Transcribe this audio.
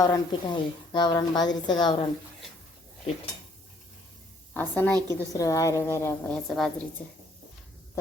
गावरान पीठ आहे, गावरान बाजरीचं गावरान पीठ. असं नाही की दुसरं आयऱ्या गायऱ्या ह्याचं बाजरीचं.